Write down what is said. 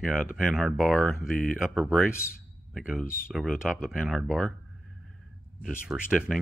You got the panhard bar, the upper brace that goes over the top of the panhard bar, just for stiffening.